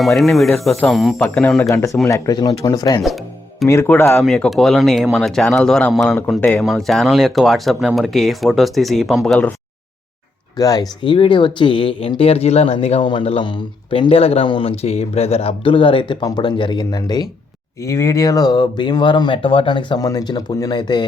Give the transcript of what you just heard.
మరిన్ని వీడియోస్ కోసం పక్కనే ఉన్న గంట సింబల్ని యాక్టివేషన్ ఉంచుకోండి ఫ్రెండ్స్. మీరు కూడా మీ యొక్క కోళ్ళని మన ఛానల్ ద్వారా అమ్మాలనుకుంటే మన ఛానల్ యొక్క వాట్సాప్ నెంబర్కి ఫొటోస్ తీసి పంపగలరు. గాయ్స్, ఈ వీడియో వచ్చి ఎన్టీఆర్ జిల్లా నందిగామ మండలం పెండేల గ్రామం నుంచి బ్రదర్ అబ్దుల్ గారు అయితే పంపడం జరిగిందండి. ఈ వీడియోలో భీమవరం మెట్టవాటానికి సంబంధించిన పుంజునైతే